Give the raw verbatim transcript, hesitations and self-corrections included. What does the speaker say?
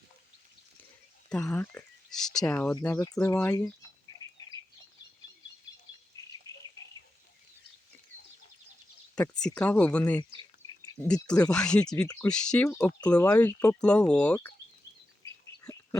Так, ще одне випливає. Так цікаво, вони відпливають від кущів, обпливають поплавок.